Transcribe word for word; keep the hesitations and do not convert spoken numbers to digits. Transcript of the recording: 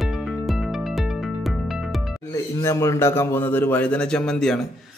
ഇന്ന് നമ്മൾ ഉണ്ടാക്കാൻ പോകുന്നത് ഒരു വഴുതന ചമ്മന്തിയാണ്.